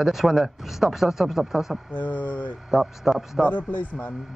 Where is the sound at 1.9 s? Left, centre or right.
Left.